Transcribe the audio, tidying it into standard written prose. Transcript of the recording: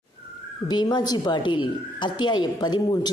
பீமாஜி பாட்டில் அத்தியாயம் 13.